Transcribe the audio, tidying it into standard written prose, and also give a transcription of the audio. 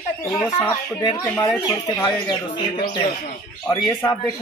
तो वो सांप को डर के मारे छोड़ के भागे गए दोस्तों, ये देखते हैं। और ये सांप देख।